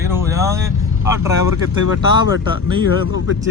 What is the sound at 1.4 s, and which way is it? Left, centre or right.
Speech, left.